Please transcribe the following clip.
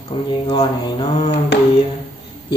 Con dây go này nó bị.